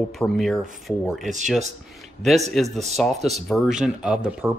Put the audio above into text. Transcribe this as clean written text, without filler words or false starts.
Premier 4. It's just, this is the softest version of the